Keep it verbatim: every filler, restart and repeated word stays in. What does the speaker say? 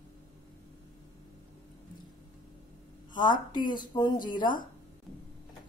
Half tea spoon जीरा।